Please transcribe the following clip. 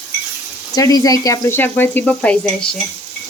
ચડી જાય કે આપણું શાકભાજી બફાઈ જાય છે.